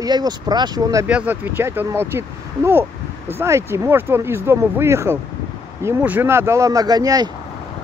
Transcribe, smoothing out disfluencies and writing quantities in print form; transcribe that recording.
Я его спрашиваю, он обязан отвечать, он молчит. Ну, знаете, может, он из дома выехал, ему жена дала нагоняй.